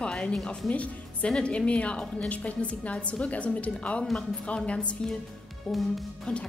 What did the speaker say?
Vor allen Dingen auf mich, sendet er mir ja auch ein entsprechendes Signal zurück. Also mit den Augen machen Frauen ganz viel, um Kontakt